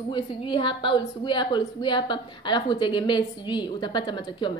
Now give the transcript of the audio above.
Sijui hapa, ulisugue hapa, ulisugue hapa, alafu utegemee sijui utapata matokeo.